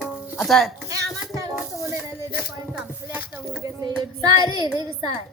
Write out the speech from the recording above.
আচ্ছা। আমার তো মনে নাই যে এটা পয়েন্ট খালি একটা ভুল গেছে। স্যার রে রে স্যার।